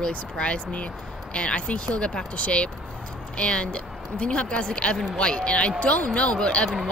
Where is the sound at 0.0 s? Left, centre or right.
Left.